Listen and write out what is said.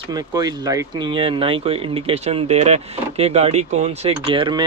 इसमें कोई लाइट नहीं है, ना ही कोई इंडिकेशन दे रहा है कि गाड़ी कौन से गियर में।